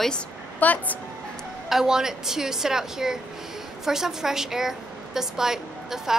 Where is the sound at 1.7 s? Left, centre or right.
Centre.